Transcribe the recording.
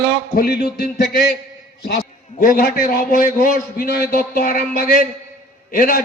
খলিল উদ্দিন থেকে গোঘাটের অভয় ঘোষ, বিনয় দত্ত আরামবাগের, এরা।